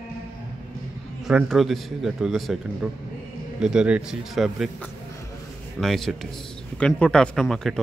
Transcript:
Front row this is, that was the second row. Leatherette seats, fabric, nice it is. You can put aftermarket.